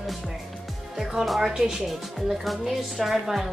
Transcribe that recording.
Is wearing. They're called Arete Shades, and the company was started by a